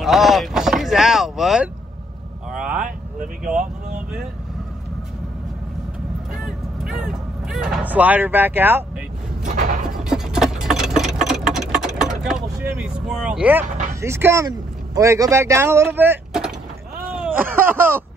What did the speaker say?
Oh, she's out, bud. All right, let me go up a little bit. Slide her back out. Hey. Give her a couple shimmies, squirrel. Yep, she's coming. Wait, go back down a little bit. Oh. Oh.